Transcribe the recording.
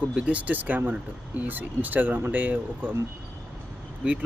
ఒక biggest scam అన్నట్టు ఈ ఇన్స్టాగ్రామ్ అంటే ఒక వీటిలో.